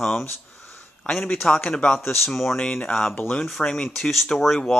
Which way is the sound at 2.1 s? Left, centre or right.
Centre.